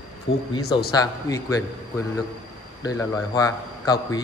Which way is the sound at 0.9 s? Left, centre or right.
Centre.